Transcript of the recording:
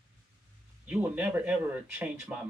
You will never ever change my